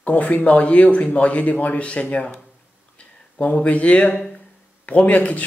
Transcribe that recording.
Kan ou finn marye, ou finn marye devan Lesegner. Kouma mo pe dir, premie kiksoz.